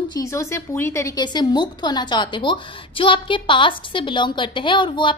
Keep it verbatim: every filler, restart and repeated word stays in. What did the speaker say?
चीज़ों से पूरी तरीके से मुक्त होना चाहते हो जो आपके पास्ट से बिलोंग करते हैं और वो।